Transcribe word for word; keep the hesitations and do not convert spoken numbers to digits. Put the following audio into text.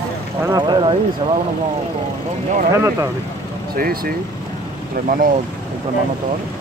A ver, ahí se va uno con, con el señor ahí. Sí, sí. El hermano, el hermano Tony.